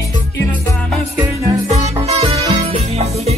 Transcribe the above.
Y las tabasqueñas.